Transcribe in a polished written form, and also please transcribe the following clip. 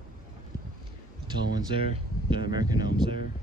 The tall ones there, the American elms there.